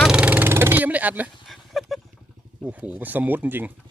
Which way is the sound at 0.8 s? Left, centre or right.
Right.